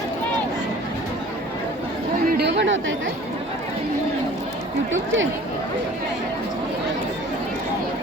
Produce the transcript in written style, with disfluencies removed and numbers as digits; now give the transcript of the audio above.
Video बनवताय काय यूट्यूबचे?